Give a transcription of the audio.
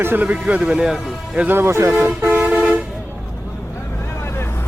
হলে বিক্রি করে দিবেন এই আর কি, এর জন্য বসে আছেন।